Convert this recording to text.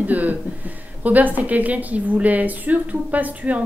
Robert, c'était quelqu'un qui voulait surtout pas se tuer en